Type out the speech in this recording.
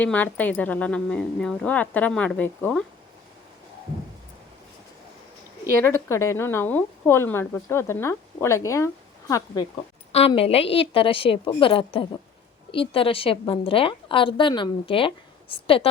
ಮಾಡ್ತಾ ಇದ್ದಾರಲ್ಲ ನಮ್ಮ ಮನೆಯವರು, ಆ ಥರ ಮಾಡಬೇಕು. ಎರಡು ಕಡೆಯೂ ನಾವು ಹೋಲ್ ಮಾಡಿಬಿಟ್ಟು ಅದನ್ನು ಒಳಗೆ ಹಾಕಬೇಕು. ಆಮೇಲೆ ಈ ಥರ ಶೇಪು ಬರತ್ತೆ ಅದು. ಈ ಥರ ಶೇಪ್ ಬಂದರೆ ಅರ್ಧ ನಮಗೆ.